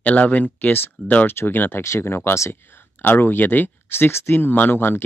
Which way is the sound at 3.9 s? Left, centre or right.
Left.